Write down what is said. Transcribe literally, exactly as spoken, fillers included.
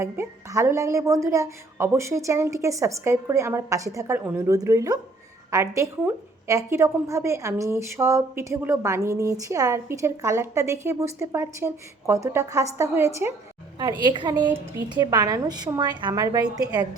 লাগবে। ভালো লাগলে বন্ধুরা অবশ্যই চ্যানেলটিকে সাবস্ক্রাইব করে আমার পাশে থাকার অনুরোধ রইল। আর দেখুন, একই রকমভাবে আমি সব পিঠেগুলো বানিয়ে নিয়েছি, আর পিঠের কালারটা দেখে বুঝতে পারছেন কতটা খাস্তা হয়েছে। আর এখানে পিঠে বানানোর সময় আমার বাড়িতে এক।